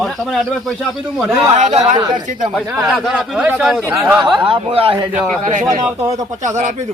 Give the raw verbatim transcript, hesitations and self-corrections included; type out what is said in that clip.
તમને એડવાન્સ પૈસા આપી દઉં મને. હા, તો વાત કરશી તમે. પચાસ હજાર આપી દઉં. હવે શાંતિથી રહો, હો. હા, બોલ, આ હેડો. વિશ્વાસ આવતો હોય તો પચાસ હજાર આપી દઉં.